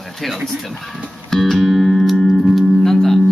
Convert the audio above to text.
手が映っても。なんか。